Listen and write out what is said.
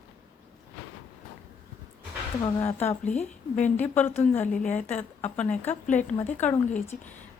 तर बघा, आता आपली ही भेंडी परतून झालेली आहे. तर आपण एका प्लेटमध्ये काढून घ्यायची.